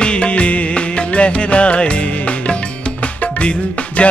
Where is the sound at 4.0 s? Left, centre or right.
Left.